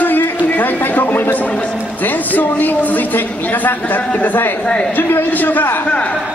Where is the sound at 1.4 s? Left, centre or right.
Left.